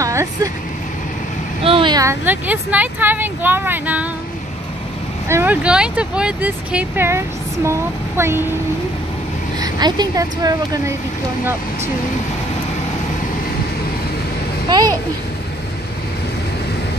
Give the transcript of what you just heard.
Us. Oh my god, look, it's nighttime in Guam right now. And we're going to board this Cape Air small plane. I think that's where we're gonna be going up to. Right?